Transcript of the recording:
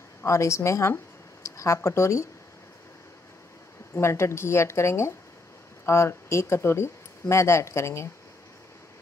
और इसमें हम हाफ कटोरी मेल्टेड घी ऐड करेंगे और एक कटोरी मैदा ऐड करेंगे।